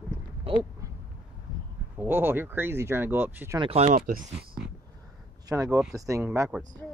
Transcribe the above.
Oh. Whoa, you're crazy trying to go up. She's trying to climb up this. She's trying to go up this thing backwards.